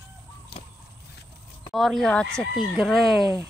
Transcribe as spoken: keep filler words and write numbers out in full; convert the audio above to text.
Oreo at si Tigre.